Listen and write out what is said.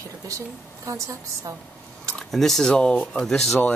Computer vision concepts. So. And this is all.